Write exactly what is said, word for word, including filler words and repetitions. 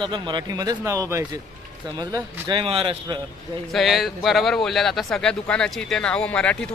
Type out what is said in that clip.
आपल्या मराठीमध्येच नावं पाहिजेत, समजलं? जय महाराष्ट्र. हे बरोबर बोलल्यात. आता सगळ्या दुकानाची इथे नावं मराठीत.